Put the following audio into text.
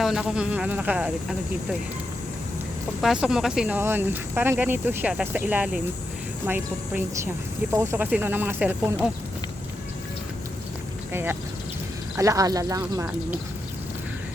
Taon akong ano, naka, ano dito eh. Pagpasok mo kasi noon, parang ganito siya, tapos sa ilalim, may footprint siya. Di pa uso kasi noon ang mga cellphone, oh. Kaya, alaala lang ang maano mo.